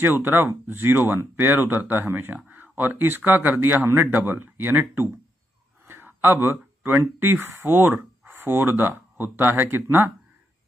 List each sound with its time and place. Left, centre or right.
0.0 s speech: right